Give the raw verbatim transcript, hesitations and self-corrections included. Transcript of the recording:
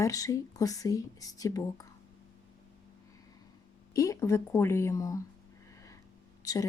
Перший косий стібок. І виколюємо через.